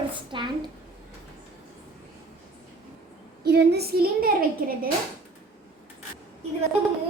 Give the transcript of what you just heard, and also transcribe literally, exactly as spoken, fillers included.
Stand. இது வந்து cylinder வைக்கிறது. இது வந்து.